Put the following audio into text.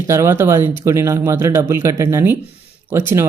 తర్వాత వాదించుకోండి, నాకు మాత్రం డబ్బులు కట్టండి అని వచ్చిన.